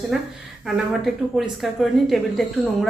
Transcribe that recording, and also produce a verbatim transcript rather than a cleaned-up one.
না। রান্নাঘরটা একটু পরিষ্কার করে নিই, টেবিলটা একটু নোংরা।